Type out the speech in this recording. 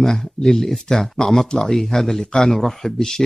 للإفتاء. مع مطلع هذا اللقاء نرحب بالشيخ.